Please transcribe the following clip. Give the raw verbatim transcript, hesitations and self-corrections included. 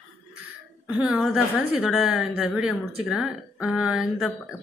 அவ்வளோதான் ஃப்ரெண்ட்ஸ், இதோட இந்த வீடியோ முடிச்சுக்கிறேன். இந்த.